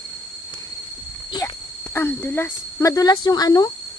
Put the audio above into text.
Yeah, ang dulas. Madulas yung ano?